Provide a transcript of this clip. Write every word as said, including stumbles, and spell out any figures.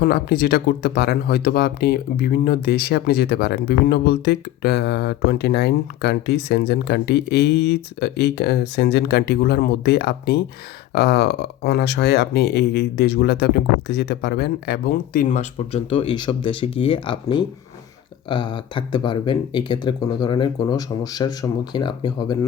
এখন আপনি যেটা করতে পারেন, হয়তোবা আপনি বিভিন্ন দেশে আপনি যেতে পারেন। বিভিন্ন বলতে twenty nine country, Shenzhen country, এই এই সেনজেন কান্ট্রিগুলোর মধ্যে আপনি অনায়াসে আপনি এই দেশগুলোতে আপনি ঘুরতে যেতে পারবেন এবং তিন মাস পর্যন্ত এইসব দেশে গিয়ে আপনি থাকতে পারবেন। এক্ষেত্রে কোনো ধরনের কোনো সমস্যার সম্মুখীন আপনি হবেন না।